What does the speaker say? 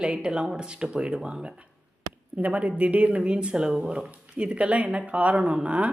லைட்டெல்லாம் உடச்சிட்டு போயிடுவாங்க. இந்த மாதிரி திடீர்னு வீண் செலவு வரும். இதுக்கெல்லாம் என்ன காரணம்னா,